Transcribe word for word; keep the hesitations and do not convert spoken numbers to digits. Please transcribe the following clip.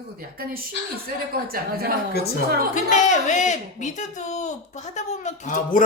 약간의 쉼이 있어야 될 것 같지 않아요? 맞아요. 그쵸. 우리처럼 근데 왜 미드도 하다 보면 계속 아, 뭐라.